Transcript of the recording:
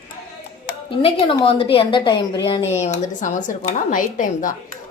இன்றைக்கி நம்ம வந்துட்டு எந்த டைம் பிரியாணி வந்துட்டு சமைச்சிருக்கோம்னா நைட் டைம் தான்.